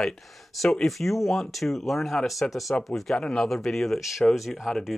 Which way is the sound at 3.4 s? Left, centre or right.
Centre.